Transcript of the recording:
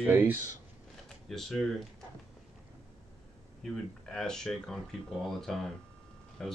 Face. Yes, sir. He would ass shake on people all the time. That was